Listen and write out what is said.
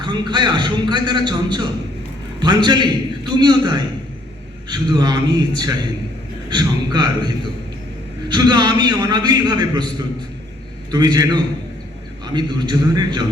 আকাঙ্ক্ষায় আশঙ্কায় তারা চঞ্চল। পাঞ্চালী, তুমিও তাই। শুধু আমি ইচ্ছাহীন, শঙ্কা রহিত। শুধু আমি অনাবিলভাবে প্রস্তুত। তুমি যেন আমি দুর্যোধনের।